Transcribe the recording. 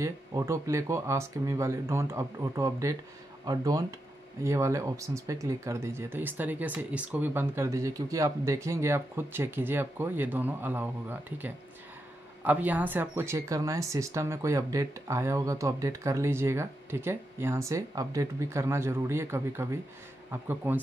Auto play को ask me वाले don't auto update और डोंट ये वाले ऑप्शंस पे क्लिक कर दीजिए। तो इस तरीके से इसको भी बंद कर दीजिए, क्योंकि आप देखेंगे, आप खुद चेक कीजिए, आपको ये दोनों अलाउ होगा, ठीक है। अब यहाँ से आपको चेक करना है सिस्टम में कोई अपडेट आया होगा तो अपडेट कर लीजिएगा, ठीक है। यहाँ से अपडेट भी करना ज़रूरी है, कभी कभी आपका कौन।